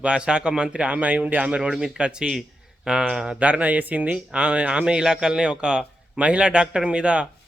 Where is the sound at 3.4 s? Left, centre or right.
Right.